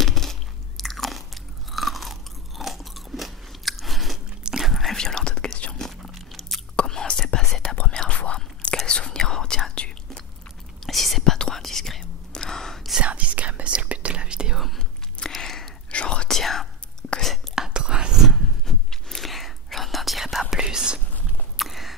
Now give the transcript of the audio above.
Elle est violente cette question. Comment s'est passée ta première fois? Quel souvenir en retiens-tu? Si c'est pas trop indiscret. C'est indiscret, mais c'est le but de la vidéo. J'en retiens que c'est atroce. J'en dirai pas plus.